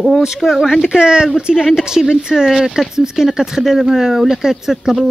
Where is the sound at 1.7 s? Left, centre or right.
Centre.